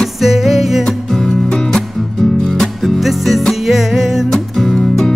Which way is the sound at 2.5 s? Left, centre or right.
Centre.